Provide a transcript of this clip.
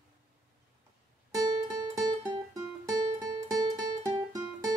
(no speech)